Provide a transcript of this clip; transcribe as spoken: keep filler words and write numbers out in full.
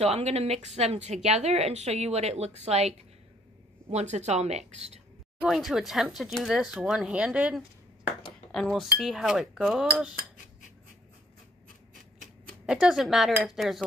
So I'm gonna mix them together and show you what it looks like once it's all mixed. I'm going to attempt to do this one-handed and we'll see how it goes. It doesn't matter if there's a